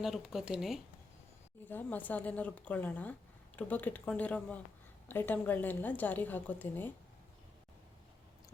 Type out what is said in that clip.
ರುಬ್ಕೋತೀನಿ. ಈಗ ಮಸಾಲೆನ ರುಬ್ಕೊಳ್ಳೋಣ. ರುಬ್ಬಕ್ಕೆ ಇಟ್ಕೊಂಡಿರೋ ಐಟಮ್ಗಳನ್ನೆಲ್ಲ ಜಾರಿಗೆ ಹಾಕೋತೀನಿ.